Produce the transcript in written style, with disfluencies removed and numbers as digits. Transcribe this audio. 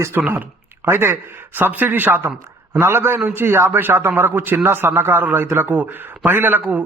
ఇస్తున్నారు. అయితే సబ్సిడీ శాతం 40 నుంచి 50% వరకు చిన్న సన్నకారు రైతులకు, మహిళలకు.